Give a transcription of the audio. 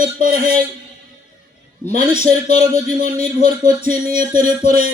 पर है। মানুষের কর্মজীবন নির্ভর করছে নিয়তের উপরে।